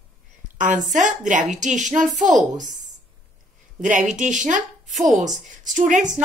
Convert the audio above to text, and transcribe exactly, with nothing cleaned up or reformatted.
Answer, gravitational force. Gravitational force. Students,